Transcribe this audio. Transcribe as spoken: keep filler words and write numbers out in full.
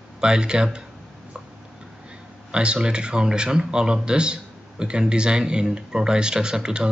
Pile cap, isolated foundation, all of this we can design in ProtaStructure two thousand.